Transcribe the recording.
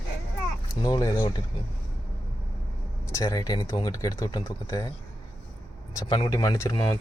நூல் ஏதோ ஒட்டிருக்கு. சரி ரைட்டு, எனக்கு தூங்கிட்டு எடுத்து விட்டேன் தூக்கத்தை. சப்பான் குட்டி மன்னிச்சிருமா.